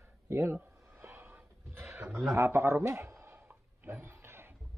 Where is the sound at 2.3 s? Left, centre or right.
Right.